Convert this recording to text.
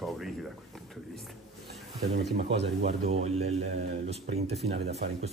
Favoriti da quel punto di vista. Chiedo un'ultima cosa riguardo lo sprint finale da fare in questo.